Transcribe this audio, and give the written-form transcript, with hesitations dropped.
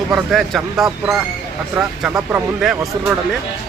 ಬರುತ್ತೆ ಚಂದಾಪುರ ಹತ್ರ, ಚಂದಾಪುರ ಮುಂದೆ ಹೊಸೂರು ರೋಡಲ್ಲಿ.